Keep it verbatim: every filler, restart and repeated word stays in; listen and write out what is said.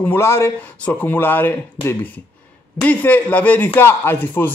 Accumulare su accumulare debiti. Dite la verità ai tifosi.